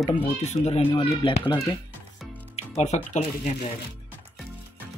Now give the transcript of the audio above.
Bottom बहुत ही सुंदर रहने वाली है, ब्लैक कलर पे perfect colour design रहेगा।